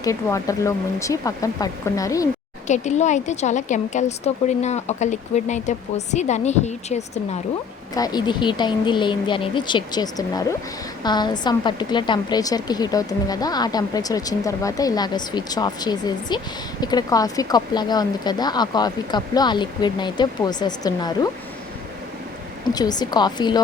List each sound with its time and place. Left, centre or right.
0.0 s a woman's voice: centre
2.6 s a woman's voice: left
7.9 s a woman's voice: centre
22.6 s a woman's voice: centre